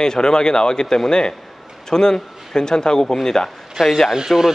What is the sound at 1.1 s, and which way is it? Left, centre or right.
Speech, left.